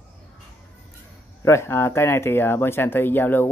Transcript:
Rồi cây này thì Bonsai Thi giao lưu.